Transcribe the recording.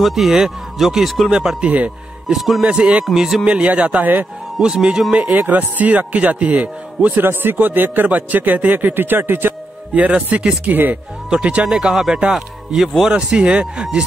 होती है जो कि स्कूल में पढ़ती है। स्कूल में से एक म्यूजियम में लिया जाता है। उस म्यूजियम में एक रस्सी रखी जाती है। उस रस्सी को देखकर बच्चे कहते हैं कि टीचर टीचर ये रस्सी किसकी है? तो टीचर ने कहा, बेटा ये वो रस्सी है जिस।